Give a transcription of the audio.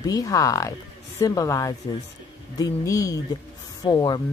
Beehive symbolizes the need for